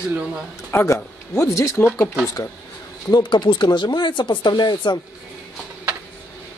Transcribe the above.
Зеленая. Ага, вот здесь кнопка пуска. Кнопка пуска нажимается, подставляется.